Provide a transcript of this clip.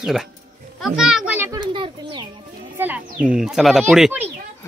चला. हो का, गोल्याकडून 10 रुपये मिळाले आपल्याला. चला आता. चला आता पुढे. पुढे.